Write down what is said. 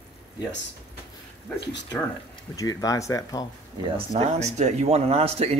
Yes. I better keep stirring it. Would you advise that, Paul? Yes, non-stick. You want a non-stick?